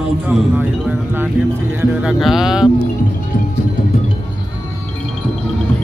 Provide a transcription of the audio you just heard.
ช่องหน่อยรวยล้าน FC ให้ด้วยนะครับ